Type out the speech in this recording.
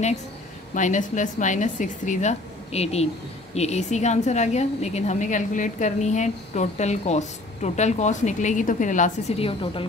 X minus plus minus 6 3 ज़ा 18। ये AC का आंसर आ गया, लेकिन हमें कैलकुलेट करनी है total cost. Total cost निकलेगी तो फिर इलास्टिसिटी और टोटल।